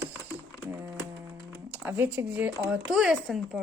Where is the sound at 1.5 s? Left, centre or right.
Centre.